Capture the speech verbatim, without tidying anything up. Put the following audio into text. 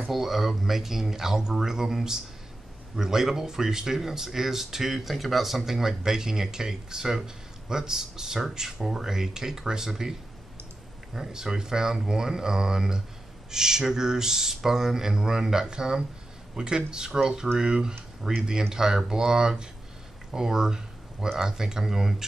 Of making algorithms relatable for your students is to think about something like baking a cake. So let's search for a cake recipe. All right, so we found one on sugar spun and run dot com. We could scroll through, read the entire blog, or what I think I'm going to